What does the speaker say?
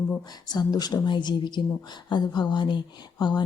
സന്തുഷ്ടമായി ജീവിക്കുന്നു. അത് ഭഗവാനെ, ഭഗവാൻ.